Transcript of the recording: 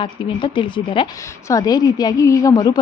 ಹಾಕ್ತೀವಿ ಅಂತ ತಿಳಿಸಿದ್ದಾರೆ. ಸೊ ಅದೇ ರೀತಿಯಾಗಿ ಈಗ.